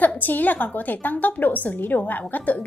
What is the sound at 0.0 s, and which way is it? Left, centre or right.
A woman's voice, left.